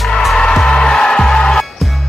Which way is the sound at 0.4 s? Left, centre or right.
Centre.